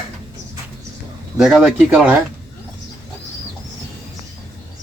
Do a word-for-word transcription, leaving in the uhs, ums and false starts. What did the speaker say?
দেখা যায় কি কালার। হ্যাঁ।